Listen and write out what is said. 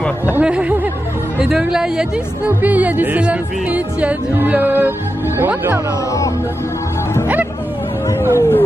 Et donc là, il y a du Snoopy, il y a du Sesame Street, il y a du Wonderland.